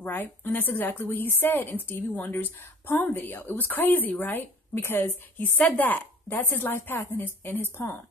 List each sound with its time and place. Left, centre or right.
0.0 s a woman's voice: left
5.6 s a woman's voice: left